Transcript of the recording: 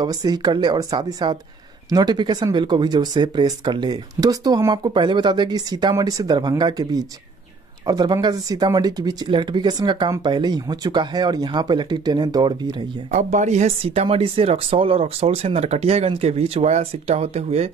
अवश्य ही कर ले और साथ ही साथ नोटिफिकेशन बेल को भी जरूर से प्रेस कर ले। दोस्तों हम आपको पहले बता दें कि सीतामढ़ी से दरभंगा के बीच और दरभंगा से सीतामढ़ी के बीच इलेक्ट्रिफिकेशन का काम पहले ही हो चुका है और यहाँ पर इलेक्ट्रिक ट्रेनें दौड़ भी रही है। अब बारी है सीतामढ़ी से रक्सौल और रक्सौल से नरकटियागंज के बीच वाया सिकटा होते हुए।